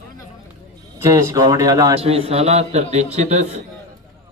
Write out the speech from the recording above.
जयेश गावंडे याला आश्वी झाला तर निश्चितच.